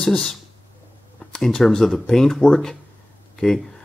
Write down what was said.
In terms of the paintwork, okay.